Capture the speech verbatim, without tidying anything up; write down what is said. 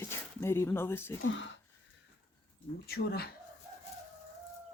Нерівно висить. Вчора.